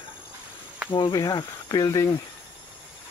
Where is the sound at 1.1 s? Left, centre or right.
Left.